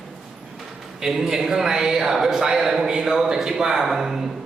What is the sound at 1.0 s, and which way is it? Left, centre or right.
A man's voice, centre.